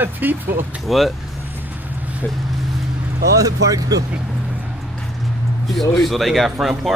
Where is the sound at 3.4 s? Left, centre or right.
Right.